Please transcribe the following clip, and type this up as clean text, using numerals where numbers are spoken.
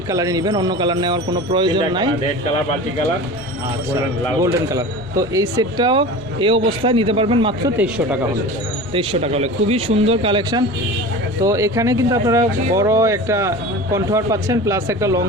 কালারই নেবেন, অন্য কালার নেওয়ার কোনো প্রয়োজন নাই। রেড কালার, বাল্টি colour, আচ্ছা, গোল্ডেন কালার। তো এই সেটটাও এই অবস্থায় নিতে পারবেন মাত্র 2300 টাকা হলে, 2300 টাকা হলে। খুবই সুন্দর কালেকশান। তো এখানে কিন্তু আপনারা বড় একটা কণ্ঠহার পাচ্ছেন, প্লাস একটা লং।